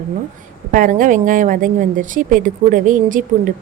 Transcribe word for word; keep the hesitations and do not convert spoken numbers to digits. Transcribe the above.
பாருங்கள், வெங்காயம் வதங்கி வந்துருச்சு. இப்போ இது கூடவே இஞ்சி பூண்டு.